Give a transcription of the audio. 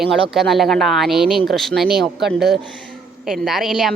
കാര്യങ്ങളൊക്കെ നല്ല കണ്ട ആനേനെയും കൃഷ്ണനെയും ഒക്കെ ഉണ്ട്. എന്താ അറിയില്ല.